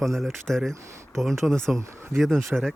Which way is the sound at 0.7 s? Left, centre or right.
Right.